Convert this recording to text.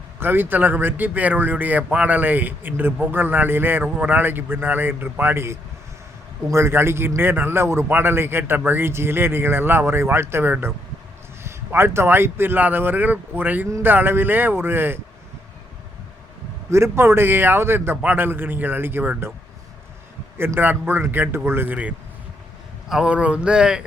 கவித்தலகம் வெற்றி பேரொழியுடைய பாடலை இன்று பொங்கல் நாளிலே ரொம்ப நாளைக்கு பின்னாலே இன்று பாடி உங்களுக்கு அளிக்கின்றேன். நல்ல ஒரு பாடலை கேட்ட மகிழ்ச்சியிலே நீங்கள் எல்லாம் அவரை வாழ்த்த வேண்டும். வாழ்த்த வாய்ப்பு இல்லாதவர்கள் குறைந்த அளவிலே ஒரு விருப்ப விடுகையாவது இந்த பாடலுக்கு நீங்கள் அளிக்க வேண்டும் என்று அன்புடன் கேட்டுக்கொள்ளுகிறேன். அவர் வந்து.